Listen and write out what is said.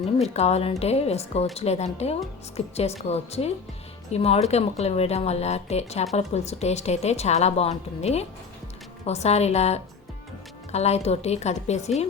మీరు కావాలంటే వేసుకోవచ్చు, లేదంటే స్కిప్ చేసుకోవచ్చు. ఈ మామిడికాయ ముక్కలు వేయడం వల్ల చేపల పులుసు టేస్ట్ అయితే చాలా బాగుంటుంది. ఒకసారి ఇలా కళాయితోటి కదిపేసి.